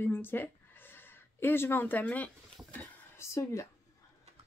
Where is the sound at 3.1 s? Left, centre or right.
Left.